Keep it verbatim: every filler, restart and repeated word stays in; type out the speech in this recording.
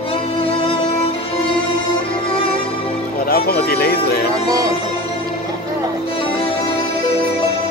Ja, da kommen die Laser.